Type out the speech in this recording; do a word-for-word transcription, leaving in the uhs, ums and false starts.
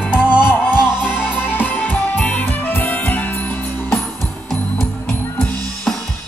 ทอง